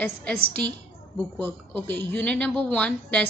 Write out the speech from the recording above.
SST bookwork. Okay, unit number 1,